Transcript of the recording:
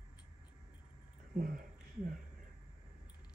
Come on, get out of there.